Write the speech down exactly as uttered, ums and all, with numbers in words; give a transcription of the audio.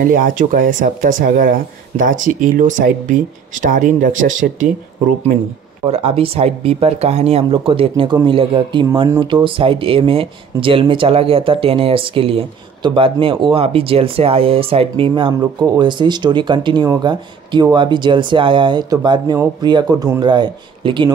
आ चुका है सप्ता सागरा दाची इलो side B starring Raksha Shetty Rukmini. और अभी साइड बी पर कहानी हम लोग को देखने को मिलेगा कि मन्नू तो साइड ए में जेल में चला गया था टेन इयर्स के लिए, तो बाद में वो अभी जेल से आया है। साइड बी में हम लोग को वैसे ही स्टोरी कंटिन्यू होगा कि वो अभी जेल से आया है, तो बाद में वो प्रिया को ढूंढ रहा है, लेकिन।